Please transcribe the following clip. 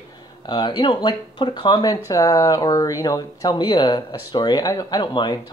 You know, like put a comment or, you know, tell me a story. I don't mind.